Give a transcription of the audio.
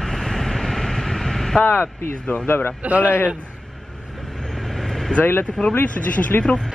A, pizdo, dobra, to leję. Za ile tych rubli? Czy 10 litrów?